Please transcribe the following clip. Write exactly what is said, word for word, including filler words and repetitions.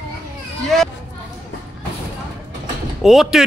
ओ तेरी।